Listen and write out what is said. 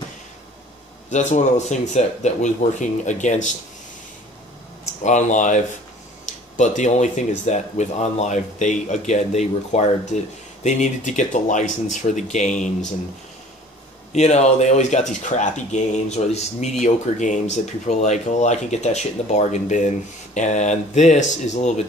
That's one of those things that was working against OnLive. But the only thing is that with OnLive, they required they needed to get the license for the games, and you know, they always got these crappy games or these mediocre games that people are like, oh, I can get that shit in the bargain bin. And this is a little bit